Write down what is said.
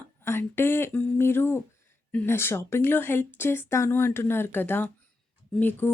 అంటే మీరు నా షాపింగ్లో హెల్ప్ చేస్తాను అంటున్నారు కదా, మీకు.